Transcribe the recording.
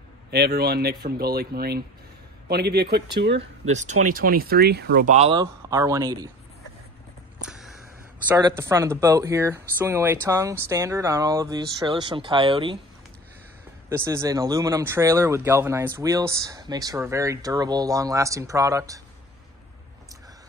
Hey everyone, Nick from Gull Lake Marine. I want to give you a quick tour of this 2023 Robalo R180. Start at the front of the boat here. Swing away tongue, standard on all of these trailers from Coyote. This is an aluminum trailer with galvanized wheels. Makes for a very durable, long-lasting product.